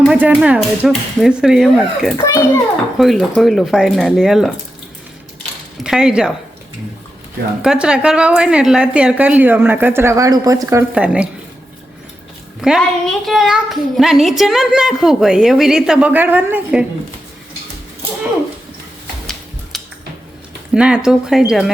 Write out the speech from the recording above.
મજા ના આવે. જો મિશ્રી એમ જ કે ખોઈ લો, ખોઈ લો, ફાઇનલી. હેલો, ખાઈ જાઓ. કચરા કરવા હોય ને એટલે અત્યારે કરી લ્યો, હમણાં કચરા વાળું પચ કરતા નહીં. ક્યાં? નીચે નાખી. ના, નીચે નથી નાખવું કોઈ, એવી રીતે બગાડવાનું નહીં કે. ના, તું ખાઈ જા.